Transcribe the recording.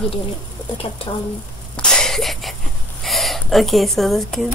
You didn't. I kept telling me. Okay, so let's get.